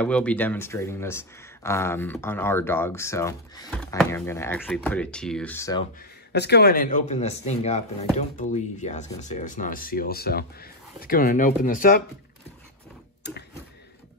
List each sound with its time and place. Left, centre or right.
0.0 s speech: centre
6.3 s speech: left